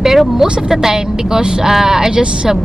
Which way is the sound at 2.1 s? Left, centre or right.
Right.